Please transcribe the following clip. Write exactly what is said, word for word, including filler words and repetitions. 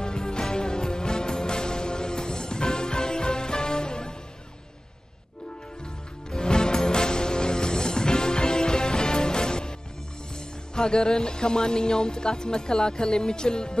ሀገርን ከማንኛውም ጥቃት መከላከል የሚችል።